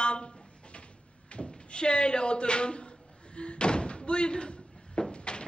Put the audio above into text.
Şöyle oturun. Buyurun.